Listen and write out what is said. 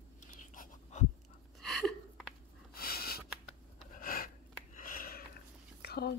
Calm.